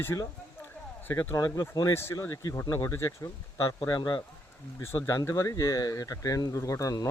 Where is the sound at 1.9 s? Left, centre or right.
Left.